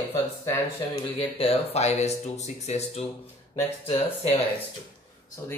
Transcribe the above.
For strontium we will get 5s2, 6s2, next 7s2. So